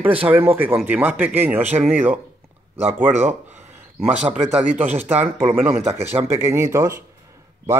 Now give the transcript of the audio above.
Siempre sabemos que cuanto más pequeño es el nido, ¿de acuerdo? Más apretaditos están, por lo menos mientras que sean pequeñitos, ¿vale?